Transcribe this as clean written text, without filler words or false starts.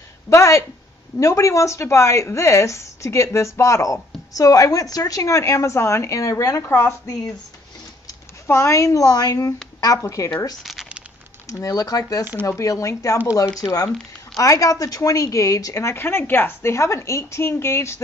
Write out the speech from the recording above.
But nobody wants to buy this to get this bottle. So I went searching on Amazon and I ran across these Fineline applicators. And they look like this, and there'll be a link down below to them. I got the 20 gauge, and I kind of guessed. They have an 18 gauge.